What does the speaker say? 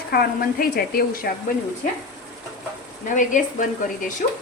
ખાવાનું મન થઈ જાય તેવું શાક બન્યું છે. અને હવે ગેસ બંધ કરી દઈશું.